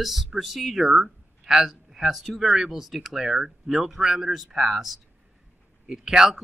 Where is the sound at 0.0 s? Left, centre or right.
Centre.